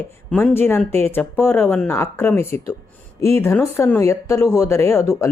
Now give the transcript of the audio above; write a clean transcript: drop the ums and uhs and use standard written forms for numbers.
ಮಂಜಿನಂತೆ ಚಪ್ಪರವನ್ನು ಆಕ್ರಮಿಸಿತು. ಈ ಧನುಸ್ಸನ್ನು ಎತ್ತಲು ಹೋದರೆ ಅದು.